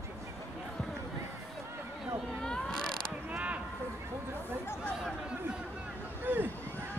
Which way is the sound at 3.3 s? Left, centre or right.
Right.